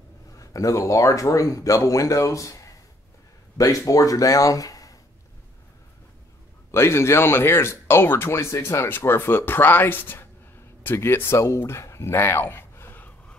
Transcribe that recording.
Another large room, double windows. Baseboards are down. Ladies and gentlemen, here's over 2,600 square foot, priced to get sold now.